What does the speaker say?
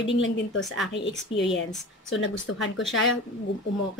Lang din to sa aking experience. So, nagustuhan ko siya, umokay.